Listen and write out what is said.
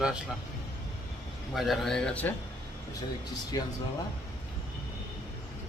আসলাম, বাজার হয়ে গেছে, এসে দেখছি শ্রেয়াংশ বাবা।